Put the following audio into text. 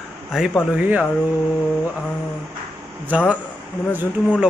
আহি পালোহি আৰু মানে যোনটো মোৰ।